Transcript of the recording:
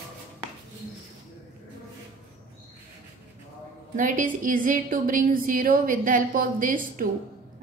Now it is easy to bring 0 with the help of these two.